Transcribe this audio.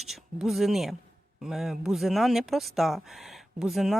Бузини. Бузина непроста. Бузина.